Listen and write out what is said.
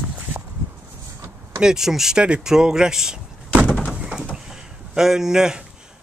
Made some steady progress, and